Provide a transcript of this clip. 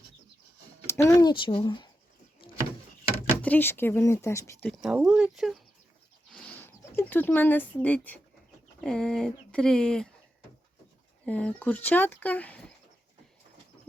Ну нічого. Трішки вони теж підуть на вулицю. І тут в мене сидить три курчатка.